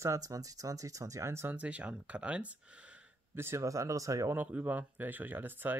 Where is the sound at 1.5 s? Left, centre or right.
Centre.